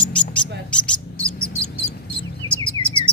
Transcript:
Süper.